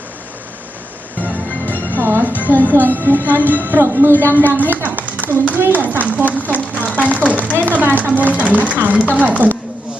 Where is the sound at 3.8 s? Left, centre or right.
Right.